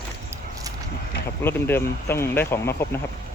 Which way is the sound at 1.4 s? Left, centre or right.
Centre.